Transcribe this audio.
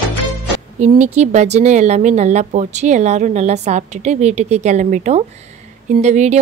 இன்றைக்கி பஜனை எல்லாமே நல்லா போச்சு. எல்லோரும் நல்லா சாப்பிட்டுட்டு வீட்டுக்கு கிளம்பிட்டோம். இந்த வீடியோ.